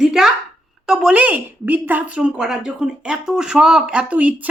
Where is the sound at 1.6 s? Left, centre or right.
Right.